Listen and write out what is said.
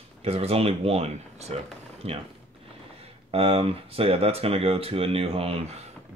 Because there was only one, so, yeah. So yeah, that's going to go to a new home.